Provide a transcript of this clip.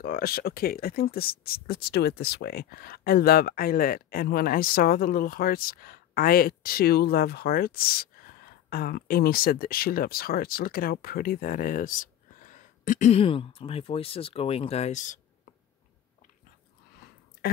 Gosh. Okay, I think this, let's do it this way. I love eyelet, and when I saw the little hearts, I too love hearts. Amy said that she loves hearts. Look at how pretty that is. My voice is going, guys.